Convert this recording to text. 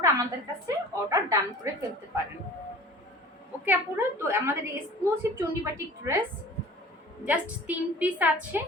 আমাদের কাছে অর্ডার ডান করে ফেলতে পারেন। ওকে আপুরা, তো আমাদের exclusive Chandi batik dress just 3 piece আছে।